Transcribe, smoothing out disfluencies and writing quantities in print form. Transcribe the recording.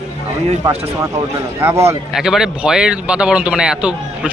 আমি ওই 5টার সময় খবর পেলাম। হ্যাঁ বল। একেবারে ভয়ের বাতাবরণ তো, মানে এত।